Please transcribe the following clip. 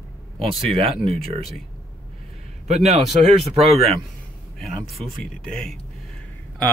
Won't see that in New Jersey. But no, so here's the program. Man, I'm foofy today.